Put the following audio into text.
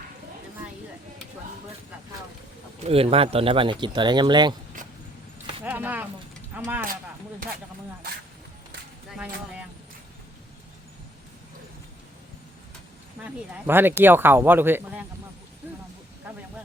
จะมาเยอะสวนเบิดแบบเข้า อื่นมาตอนได้บัดนี้กินตอนได้ยามแลง แล้วเอามา เอามาแล้วก็มื้ออื่นเช้าจะกับมื้อละ มายามแลง มาพี่ไหน บ่ทันได้เกี่ยวข้าวบ่ลูกพี่ มื้อแลงกับมื้อ ก็ไปยังเมื่อ